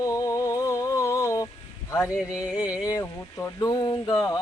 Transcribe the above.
હરે રે હું તો ડુંગર.